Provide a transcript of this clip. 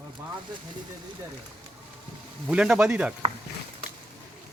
বুলেনটা বাদি রাখ।